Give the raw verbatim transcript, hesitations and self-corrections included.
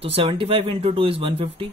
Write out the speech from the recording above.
तो seventy five into two is one fifty.